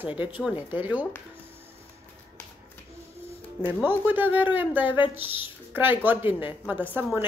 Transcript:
Sledeću nedelju. Ne mogu da verujem da je već kraj godine, mada samo